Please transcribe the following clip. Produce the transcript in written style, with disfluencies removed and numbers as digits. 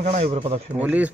କାଣା ଏ ଉପରେ ପଦକ୍ଷେପ? ପୋଲିସ।